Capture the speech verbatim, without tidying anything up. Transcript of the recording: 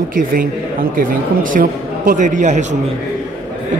Que vem, ano que vem, como que o senhor poderia resumir?